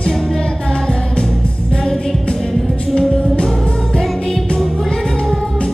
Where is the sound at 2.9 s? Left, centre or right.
Left.